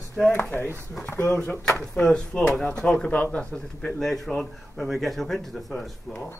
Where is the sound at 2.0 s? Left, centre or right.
Centre.